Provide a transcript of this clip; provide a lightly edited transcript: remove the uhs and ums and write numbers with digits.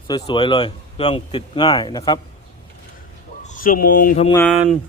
สวยๆเลย เครื่องติดง่ายนะครับ ชั่วโมงทำงาน